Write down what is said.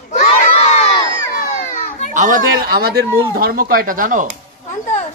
আমাদের মূল ধর্ম কয়টা জানো?